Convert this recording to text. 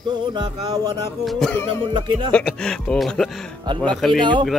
Ito, nakaawa na ako. Tignan mo, laki na. Oh, mga kalingap,